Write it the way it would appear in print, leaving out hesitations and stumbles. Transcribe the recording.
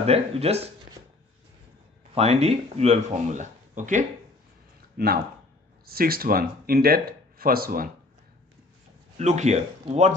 There you just find the real formula. Okay, now sixth one, in that first one, look here, what